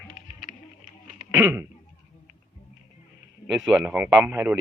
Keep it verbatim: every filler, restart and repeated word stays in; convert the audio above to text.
ในส่วนของปั๊มไฮดรอลิก